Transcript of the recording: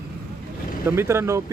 तर मित्रांनो.